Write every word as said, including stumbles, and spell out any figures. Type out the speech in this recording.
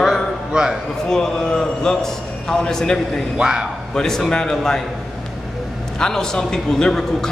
Right. Before uh, Lux, Hollowness, and everything. Wow. But it's a matter of like, I know some people lyrical.